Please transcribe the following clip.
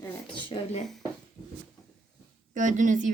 Evet, şöyle. Gördüğünüz gibi.